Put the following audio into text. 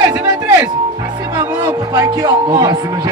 V13. Pra cima a mão, papai, aqui, ó. Mão pra cima.